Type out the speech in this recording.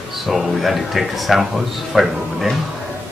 So we had to take samples, 5 of them.